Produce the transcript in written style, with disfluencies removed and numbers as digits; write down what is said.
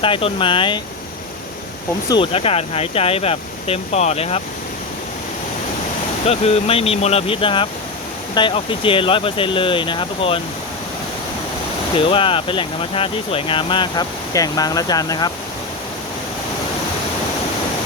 ใต้ต้นไม้ ผมสูดอากาศหายใจแบบเต็มปอดเลยครับ ก็คือไม่มีมลพิษนะครับ ได้ออกซิเจน100%เลยนะครับทุกคน ถือว่าเป็นแหล่งธรรมชาติที่สวยงามมากครับ แก่งบางระจันนะครับ